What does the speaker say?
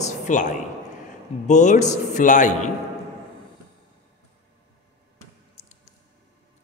Fly. Birds fly.